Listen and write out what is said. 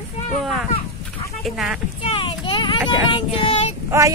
Wah, enak. Ada anginnya. Oh, ayo.